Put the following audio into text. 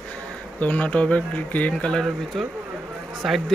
তো ওড়নাটা হবে গ্রিন কালারের ভিতর, সাইড দিয়ে।